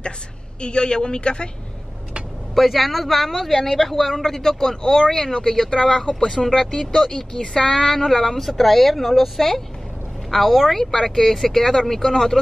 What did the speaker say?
Y yo llevo mi café. Pues ya nos vamos. Vianey va a jugar un ratito con Ori en lo que yo trabajo pues un ratito. Y quizá nos la vamos a traer, no lo sé, a Ori para que se quede a dormir con nosotros.